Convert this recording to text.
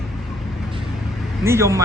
นิยม